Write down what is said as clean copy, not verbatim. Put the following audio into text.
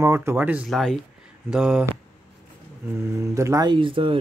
About what is lye, the lye is the